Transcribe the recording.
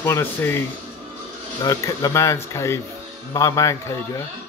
Want to see the man's cave, my man cave, yeah?